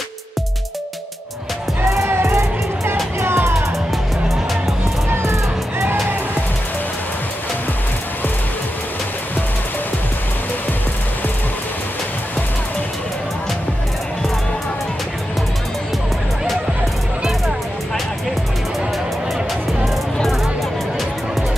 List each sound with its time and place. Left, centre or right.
2.0 s music: right
5.2 s music: right
19.8 s music: centre